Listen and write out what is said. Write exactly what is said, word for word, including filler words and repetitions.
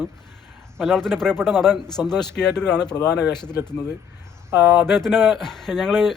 മലയാളത്തിന്റെ പ്രിയപ്പെട്ട നടൻ സന്തോഷ് കീഴാറ്റൂരാണ് പ്രധാന വേഷത്തിലെത്തുന്നത്. ആ, അദ്ദേഹത്തിന് ഞങ്ങൾ.